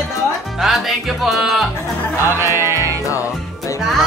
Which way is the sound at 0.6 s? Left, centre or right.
Centre.